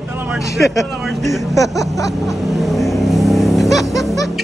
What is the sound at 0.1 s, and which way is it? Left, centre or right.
Vehicle, centre.